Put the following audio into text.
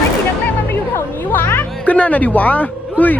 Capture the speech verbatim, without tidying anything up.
ผีนักเลงมันมาอยู่แถวนี้วะ ก็นั่นน่ะดิวะ เฮ้ย